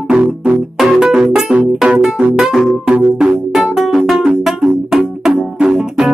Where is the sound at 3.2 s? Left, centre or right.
Centre.